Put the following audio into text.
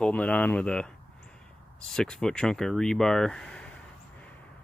Holding it on with a 6-foot chunk of rebar.